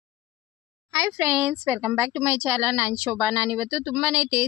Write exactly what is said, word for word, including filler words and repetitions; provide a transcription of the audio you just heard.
Hi friends, welcome back to my channel. ನಾನು ಶೋಭಾ. ನಾನಿವತ್ತು ತುಂಬಾ.